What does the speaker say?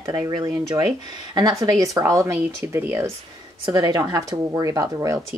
That I really enjoy. And that's what I use for all of my YouTube videos so that I don't have to worry about the royalty.